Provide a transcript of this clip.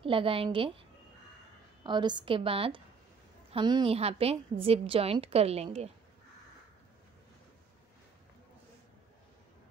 लगाएंगे और उसके बाद हम यहाँ पे ज़िप जॉइंट कर लेंगे।